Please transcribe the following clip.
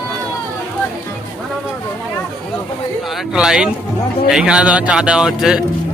আরেকটা লাইন, এইখানে তোমার চা দেওয়া হচ্ছে।